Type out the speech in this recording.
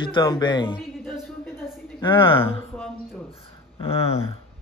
Também. Comigo, Deus foi um pedacinho daquele bolo fome trouxe. Ah.